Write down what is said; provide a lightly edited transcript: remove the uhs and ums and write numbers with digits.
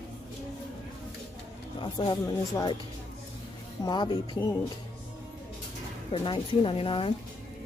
I also have them in this like mauve pink for $19.99.